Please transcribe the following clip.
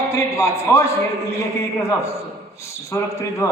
43,20. Ось, як я і казав, 43,20.